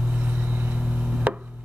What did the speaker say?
(no speech)